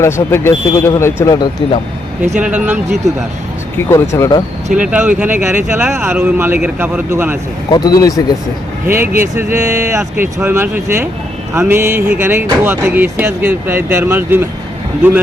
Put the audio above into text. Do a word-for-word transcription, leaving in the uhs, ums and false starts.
ছেলেটার সাথে গেছে কইতেছেন, এই ছেলেটার কি নাম? এই ছেলেটার নাম জিতু দাস। কি করে ছেলেটা? ছেলেটা ওইখানে গাড়ি চালায় আর ওই মালিকের কাপড়ের দোকান আছে। কতদিন হয়েছে গেছে? হে গেছে যে আজকে ছয় মাস হয়েছে। আমি সেখানে গোয়াতে গিয়েছি আজকে প্রায় দেড় মাস, দুই মাস দুই মাস।